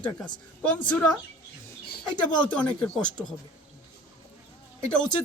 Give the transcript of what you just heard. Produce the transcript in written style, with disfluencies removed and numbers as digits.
কাজ। কোন সূরা? এটা বলতে অনেকের কষ্ট হবে, এটা উচিত।